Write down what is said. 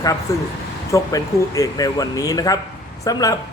ครับซึ่งชกเป็นคู่เอกในวันนี้นะครับสำหรับ